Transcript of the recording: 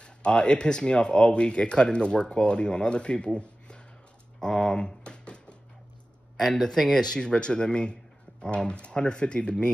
It pissed me off all week. It cut into work quality on other people. And the thing is, she's richer than me. 150 to me.